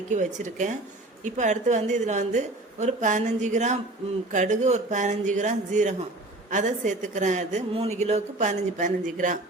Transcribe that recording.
வச்சுருக்கேன். இப்போ அடுத்து வந்து இதில் வந்து ஒரு 15 கிராம் கடுகு, ஒரு 15 கிராம் ஜீரகம் அதை சேர்த்துக்கிறேன். அது 3 கிலோவுக்கு 15 15 கிராம்.